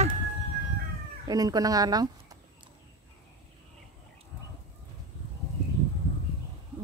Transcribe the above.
Kainin ko na nga lang.